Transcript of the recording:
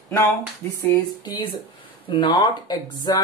Now this is, it is not exact.